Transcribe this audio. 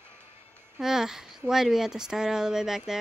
Ugh, why do we have to start all the way back there?